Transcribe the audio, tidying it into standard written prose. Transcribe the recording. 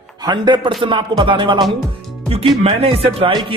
100% मैं आपको बताने वाला हूं, क्योंकि मैंने इसे ट्राई किया।